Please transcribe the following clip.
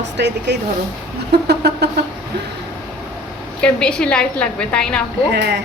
বক্সটা এদিকেই ধরো। বেশি লাইট লাগবে তাই না আপু? হ্যাঁ।